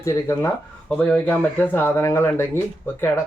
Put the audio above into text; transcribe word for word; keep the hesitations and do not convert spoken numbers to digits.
വെച്ചിരിക്കുന്ന ഉപയോഗിക്കാൻ പറ്റിയ സാധനങ്ങളുണ്ടെങ്കിൽ കിട.